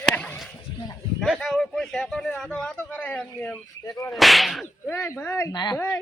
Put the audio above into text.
કાકા, હવે કોઈ સેતો નહીં, આ તો વાતો કરે છે એમની એમ એકલા ને. એ ભાઈ. મારા. ભાઈ.